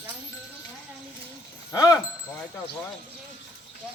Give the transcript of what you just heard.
เออถอยเจ้าถอย